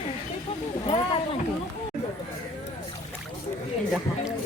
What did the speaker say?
এই দেখো।